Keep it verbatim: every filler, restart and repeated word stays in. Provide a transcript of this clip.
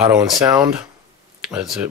Auto and sound. That's it.